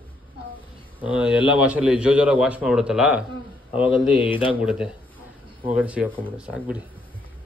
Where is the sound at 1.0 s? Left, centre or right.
Centre.